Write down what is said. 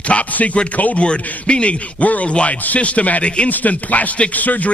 Top secret code word, meaning worldwide systematic instant plastic surgery.